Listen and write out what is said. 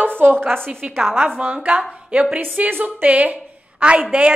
Eu for classificar a alavanca, eu preciso ter a ideia.